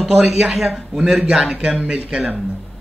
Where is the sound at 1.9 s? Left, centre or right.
Centre.